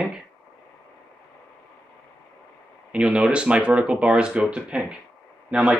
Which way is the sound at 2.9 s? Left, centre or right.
Centre.